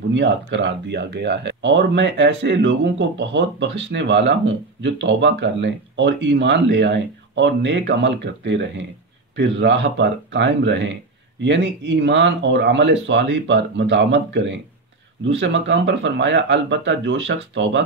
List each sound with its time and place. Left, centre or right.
0.1 s speech: right